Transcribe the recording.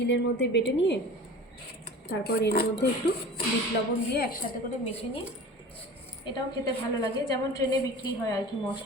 শিলের মধ্যে বেটে নিয়ে তারপর এর মধ্যে একটু বিট লবণ দিয়ে একসাথে করে মেখে নিয়ে এটাও খেতে ভালো লাগে, যেমন ট্রেনে বিক্রি হয় আর কি মশলা।